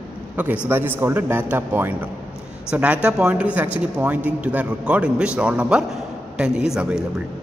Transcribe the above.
Okay, so that is called a data pointer. So data pointer is actually pointing to the record in which roll number 10 is available.